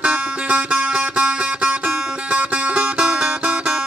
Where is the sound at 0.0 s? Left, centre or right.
Right.